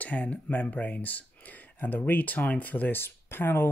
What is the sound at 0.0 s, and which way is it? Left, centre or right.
Speech, left.